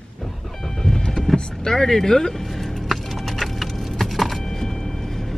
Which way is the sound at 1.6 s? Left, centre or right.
Centre.